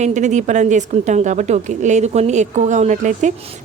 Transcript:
వెంటనే దీపారాధన చేసుకుంటాం కాబట్టి ఓకే. లేదు కొన్ని ఎక్కువగా ఉన్నట్లయితే.